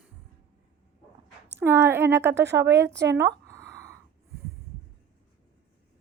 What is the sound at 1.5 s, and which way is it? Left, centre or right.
Speech, centre.